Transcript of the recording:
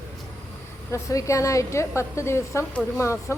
പ്രസവിക്കാനായിട്ട് 10 ദിവസം, ഒരു മാസം.